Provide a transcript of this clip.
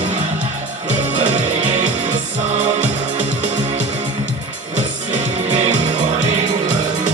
We're playing the song. We're singing for England.